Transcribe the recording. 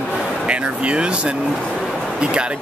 Interviews, and you gotta